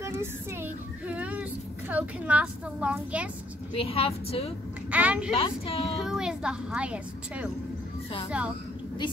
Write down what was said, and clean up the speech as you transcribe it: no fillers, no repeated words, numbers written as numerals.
Gonna see whose Coke can last the longest. We have to And who is the highest too. So this